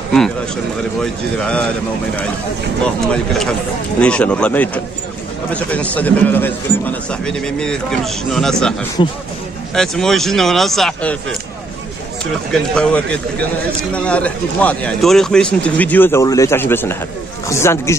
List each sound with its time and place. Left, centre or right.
1.4 s a man's voice: centre
2.8 s a man's voice: centre
9.0 s speech: left
9.8 s a man's voice: centre
12.4 s a man's voice: centre